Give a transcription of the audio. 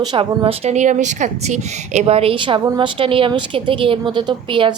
শ্রাবণ মাসটা নিরামিষ খাচ্ছি। এবার এই শ্রাবণ মাসটা নিরামিষ খেতে গিয়ে এর মধ্যে তো পেঁয়াজ।